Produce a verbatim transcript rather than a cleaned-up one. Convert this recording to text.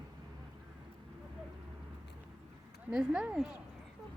Не знаєш?